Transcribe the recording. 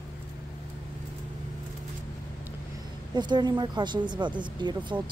If there are any more questions about this beautiful